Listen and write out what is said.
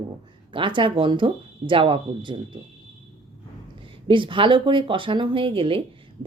কাঁচা গন্ধ যাওয়া পর্যন্ত। বেশ ভালো করে কষানো হয়ে গেলে।